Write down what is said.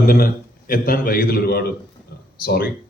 തന്നെ എത്താൻ വൈകിയതിൽ ഒരുപാട് സോറി.